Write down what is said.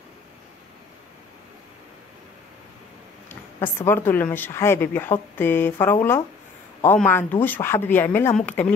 بس برضو اللي مش حابب يحط فراولة أو ما عندوش وحابب يعملها ممكن تعملي.